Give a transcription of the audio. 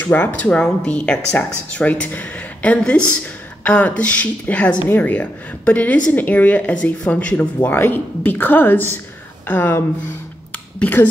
Wrapped around the x-axis, right? And this sheet has an area, but it is an area as a function of y because